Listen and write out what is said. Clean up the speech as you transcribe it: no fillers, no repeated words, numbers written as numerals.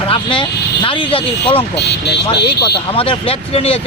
আপনি নারী জাতির কলঙ্ক। আমার এই কথা, আমাদের ফ্ল্যাগ ছিঁড়ে নিয়েছে।